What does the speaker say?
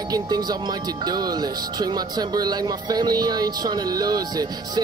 Checking things off my to-do list. Treat my temper like my family, I ain't tryna lose it.